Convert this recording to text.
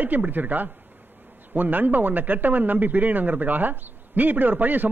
பைத்தியம் பிடிச்சிருக்கா? உன் நண்பன் உன்னை கெட்டவன் நம்பி பிரியணுங்கிறதுக்காக நீ இப்படி ஒரு பழைய.